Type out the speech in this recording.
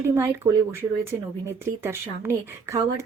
মায়ের কোলে বসে রয়েছেন অভিনেত্রী, তার সামনে খাওয়ার।